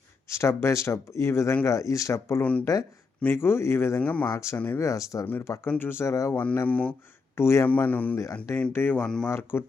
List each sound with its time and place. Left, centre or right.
0.3 s speech: left
2.4 s speech: centre
3.3 s speech: left
4.0 s speech: centre
4.3 s speech: left
5.2 s speech: left
5.9 s speech: left
6.3 s speech: left
7.3 s speech: left
7.7 s speech: left